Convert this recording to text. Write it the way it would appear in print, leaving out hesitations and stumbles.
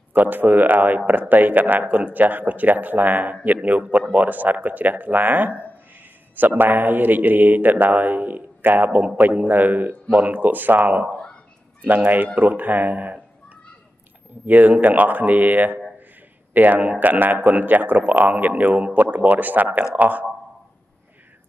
ក៏ធ្វើឲ្យប្រតិកណាគុណចាស់ក៏ជ្រះថ្លា ញាតិញោមពុទ្ធបរិស័ទក៏ជ្រះថ្លា សប្បាយរីករាយទៅដោយការបំពេញនៅបុណ្យកុសលហ្នឹងហើយ ព្រោះថាយើងទាំងអស់គ្នា ទាំងកណាគុណចាស់គ្រប់ព្រះអង្គ ញាតិញោមពុទ្ធបរិស័ទទាំងអស់។